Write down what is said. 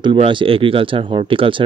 Atul Bora হৈছে agriculture, horticulture.